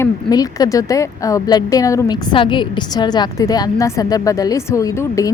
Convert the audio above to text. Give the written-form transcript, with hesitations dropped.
Milk ಜೊತೆ blood ಏನಾದರೂ mix ಆಗಿ ಡಿಸ್ಚಾರ್ಜ್ ಆಗ್ತಿದೆ ಅನ್ನೋ ಸಂದರ್ಭದಲ್ಲಿ, ಸೊ ಇದು.